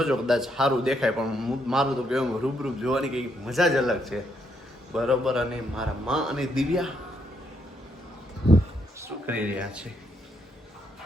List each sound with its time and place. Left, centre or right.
0.0 s a man's voice: centre
9.0 s speech: centre